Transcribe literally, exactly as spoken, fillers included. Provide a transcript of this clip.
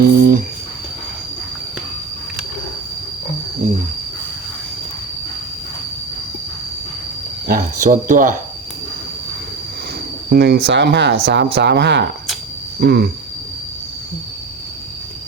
ม อืม อ่าส่วนตัว หนึ่งสามห้าสามสามห้า อืม